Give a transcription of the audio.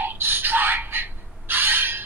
Strike.